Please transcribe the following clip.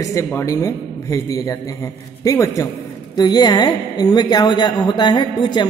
से बॉडी में भेज दिए जाते हैं। ठीक बच्चों, तो ये है, इनमें क्या होता है, टू।